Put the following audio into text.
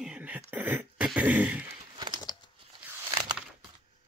And